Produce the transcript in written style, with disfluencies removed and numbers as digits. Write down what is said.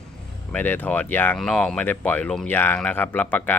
ไม่ได้ถอดยางนอกไม่ได้ปล่อยลมยางนะครับ รับประกัน